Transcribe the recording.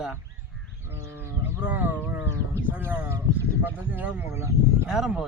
அப்புறம் சரியா சுற்றி பார்த்தாச்சு, நேரம் போகல. நேரம் போகல.